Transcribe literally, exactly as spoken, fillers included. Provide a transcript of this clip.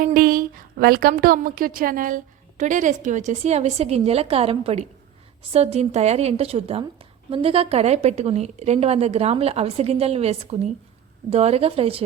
అండి, welcome to Ammu cute channel. Today recipe వచ్చేసి అవిసె గింజల కారం పొడి. సో దీని తయారీ ఏంటో చూద్దాం. ముందుగా కడాయి పెట్టుకుని రెండు వందల గ్రాముల అవిసె గింజలను వేసుకుని దోరగా ఫ్రై.